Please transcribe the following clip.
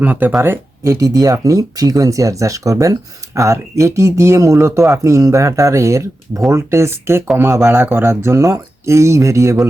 হতে পারে। এটি দিয়ে আপনি ফ্রিকোয়েন্সি অ্যাডজাস্ট করবেন। আর এটি দিয়ে মূলত আপনি ইনভার্টারের ভোল্টেজকে কমা বাড়া করার জন্য এই ভেরিয়েবল।